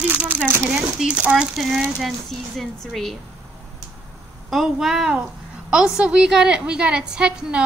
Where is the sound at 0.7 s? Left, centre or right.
Centre.